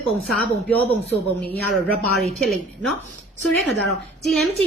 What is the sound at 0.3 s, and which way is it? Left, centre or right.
Speech, centre.